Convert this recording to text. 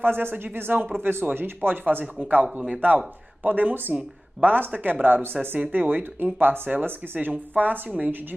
Fazer essa divisão, professor? A gente pode fazer com cálculo mental? Podemos sim. Basta quebrar o 68 em parcelas que sejam facilmente